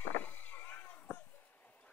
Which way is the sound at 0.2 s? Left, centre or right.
Left.